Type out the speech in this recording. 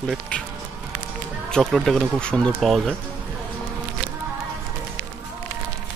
Chocolate এখানে খুব সুন্দর পাওয়া যায়।